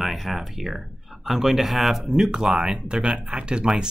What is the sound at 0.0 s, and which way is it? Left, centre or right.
Speech, centre.